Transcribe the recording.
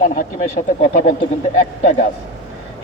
হাকিমের সাথে কথা বলতো, কিন্তু একটা গাছ।